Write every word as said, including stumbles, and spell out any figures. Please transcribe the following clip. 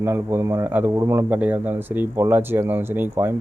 நாள் போதுமான. அது உடுமலைப்பேட்டையாக இருந்தாலும் சரி, பொள்ளாச்சியாக இருந்தாலும் சரி, கோயம்புத்தூர்.